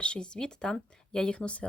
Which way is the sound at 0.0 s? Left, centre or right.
Centre.